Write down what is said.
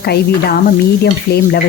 கைவிடாமல் மீடியம் ஃப்ளேமில்.